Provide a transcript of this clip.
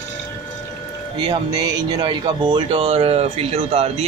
ये हमने engine oil का बोल्ट और फिल्टर उतार दिया।